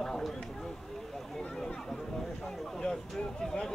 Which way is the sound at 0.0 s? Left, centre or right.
Centre.